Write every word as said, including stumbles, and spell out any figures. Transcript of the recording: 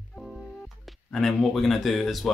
And then what we're gonna do as well.